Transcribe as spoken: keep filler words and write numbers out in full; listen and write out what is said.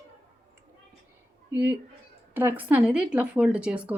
ఈ ట్రక్స్ అనేది ఇట్లా ఫోల్డ్ చేసుకోవాలి.